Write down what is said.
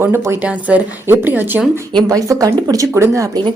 கொண்டு போயிட்டான் சார், எப்படியாச்சும் என் ஒய்ஃபை கண்டுபிடிச்சு கொடுங்க அப்படின்னு.